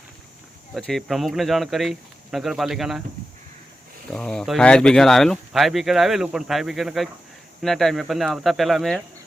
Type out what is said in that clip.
પછી પ્રમુખને જાણ કરી નગરપાલિકાના. તો ફાયર બ્રિગેડ આવેલું? ફાયર બ્રિગેડ આવેલું, પણ ફાયર બ્રિગેડ કંઈક એના ટાઈમે પણ આવતા પહેલાં અમે.